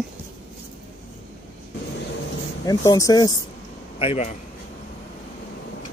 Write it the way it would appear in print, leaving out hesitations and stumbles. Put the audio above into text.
Entonces, ahí va.